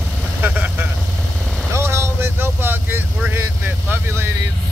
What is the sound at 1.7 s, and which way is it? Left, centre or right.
Vehicle, right.